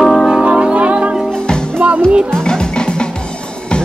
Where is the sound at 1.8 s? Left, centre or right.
Right.